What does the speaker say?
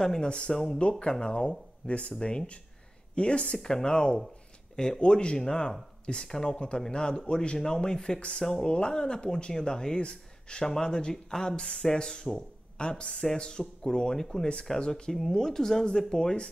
Contaminação do canal desse dente, e esse canal originar, esse canal contaminado, originar uma infecção lá na pontinha da raiz chamada de abscesso. Abscesso crônico, nesse caso aqui, muitos anos depois.